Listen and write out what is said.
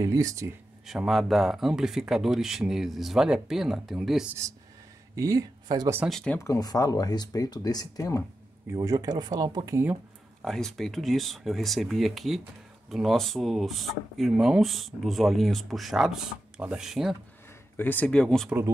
Playlist chamada Amplificadores Chineses. Vale a pena ter um desses? E faz bastante tempo que eu não falo a respeito desse tema. E hoje eu quero falar um pouquinho a respeito disso. Eu recebi aqui dos nossos irmãos dos olhinhos puxados, lá da China. Eu recebi alguns produtos.